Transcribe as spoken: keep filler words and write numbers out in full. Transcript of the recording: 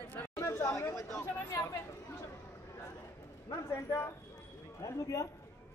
Ma'am सामने, ma'am centre, ma'am look here.